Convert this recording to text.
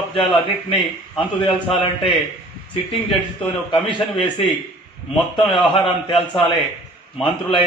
కబ్జాలు అన్నింటినీ అంతు తేల్చాలంటే sitting జడ్జితో commission వేసి మొత్తం వ్యవహారాన్ని తేల్చాలి. మంత్రులైన.